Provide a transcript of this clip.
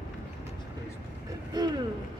Please.